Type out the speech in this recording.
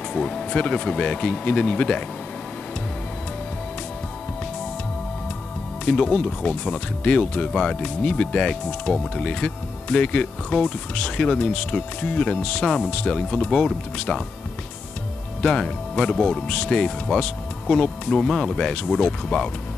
Voor verdere verwerking in de nieuwe dijk. In de ondergrond van het gedeelte waar de nieuwe dijk moest komen te liggen, bleken grote verschillen in structuur en samenstelling van de bodem te bestaan. Daar waar de bodem stevig was, kon op normale wijze worden opgebouwd.